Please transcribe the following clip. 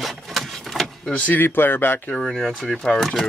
There's a CD player back here when you're on city power too.